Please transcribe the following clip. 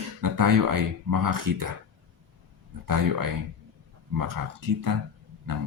Na tayo ay makakita. Na tayo ay makakita ng